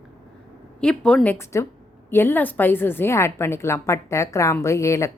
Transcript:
இப்போது நெக்ஸ்ட்டு எல்லா ஸ்பைசஸையும் ஆட் பண்ணிக்கலாம். பட்டை, கிராம்பு, ஏலக்காய்.